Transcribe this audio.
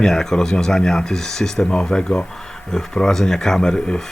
Jako rozwiązania antysystemowego wprowadzenia kamer.